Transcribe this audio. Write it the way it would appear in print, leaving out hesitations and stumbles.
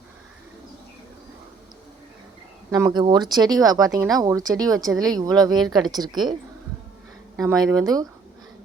நமக்கு ஒரு செடி பார்த்திங்கன்னா ஒரு செடி வச்சதில் இவ்வளோ வேர் கிடச்சிருக்கு. நம்ம இது வந்து.